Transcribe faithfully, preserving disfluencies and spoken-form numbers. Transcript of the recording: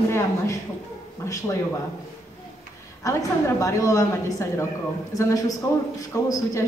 Andrea Maš- Mašlejová. Alexandra Barilová má desať rokov. Za našu školu, školu súťaží.